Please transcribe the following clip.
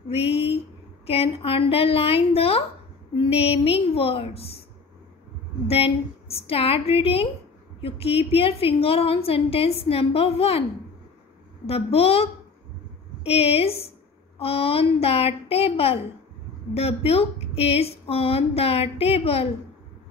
We can underline the naming words. Then start reading. You keep your finger on sentence number 1. The book is on the table. The book is on the table.